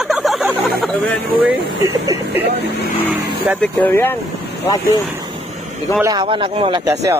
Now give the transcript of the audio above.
Gawean kuwi. Ganti gawean lagi. Iku mulai awan, aku mulai gas ya.